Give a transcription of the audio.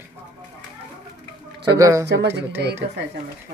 अगं, होते, चमच घे, होते. एकच आहे चमच.